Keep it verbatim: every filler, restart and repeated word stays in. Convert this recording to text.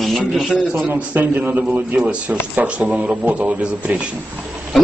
На демонстрационном стенде надо было делать все так, чтобы оно работало безупречно.